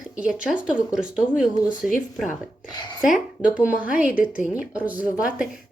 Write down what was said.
Я часто використовую голосові вправи. Це допомагає дитині розвивати